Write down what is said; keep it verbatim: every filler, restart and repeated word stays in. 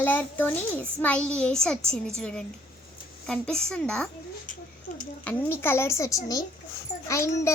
కలర్తోని smiley వేసి వచ్చింది చూడండి, కనిపిస్తుందా? అన్ని కలర్స్ వచ్చినాయి. అండ్.